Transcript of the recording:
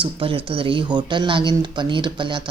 Super ಇರ್ತದೆ ರೀ. ಹೋಟೆಲ್ನಾಗಿಂದ ಪನ್ನೀರ್ ಪಲ್ಯ.